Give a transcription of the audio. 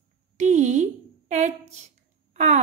T H.